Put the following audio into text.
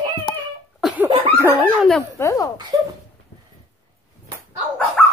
The one on the pillow.